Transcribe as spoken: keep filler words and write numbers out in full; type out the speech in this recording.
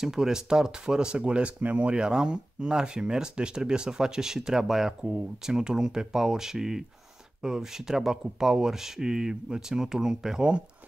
Simplu restart fără să golesc memoria RAM n-ar fi mers, deci trebuie să faceți și treaba aia cu ținutul lung pe power și, uh, și treaba cu power și ținutul lung pe home.